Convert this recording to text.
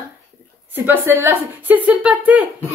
C'est pas celle-là, c'est le pâté.